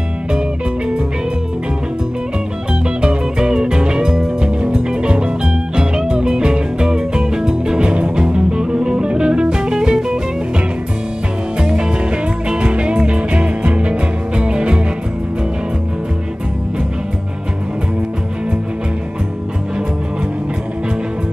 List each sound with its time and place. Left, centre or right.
3.0 s music: centre
11.6 s music: centre